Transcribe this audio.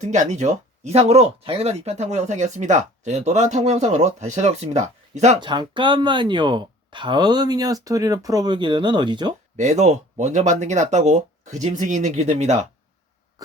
게 아니죠. 이상으로 장영란 2편 탐구 영상이었습니다. 저희는 또 다른 탐구 영상으로 다시 찾아오겠습니다. 이상! 잠깐만요. 다음 인연 스토리를 풀어볼 길드는 어디죠? 매도 먼저 만든 게 낫다고 그 짐승이 있는 길드입니다.